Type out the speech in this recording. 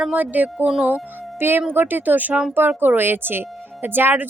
মধ্যে কোনো প্রেমঘটিত সম্পর্ক রয়েছে, যার।